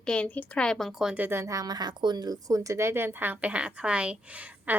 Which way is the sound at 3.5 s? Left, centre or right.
Right.